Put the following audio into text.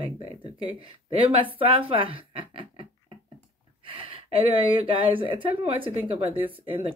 Like that, okay? They must suffer. Anyway, you guys, tell me what you think about this in the